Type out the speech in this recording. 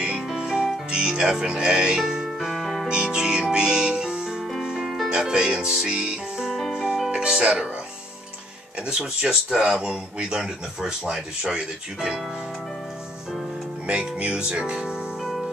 D, F, and A, E, G, and B, F, A, and C, etc. And this was just when we learned it in the first line to show you that you can make music.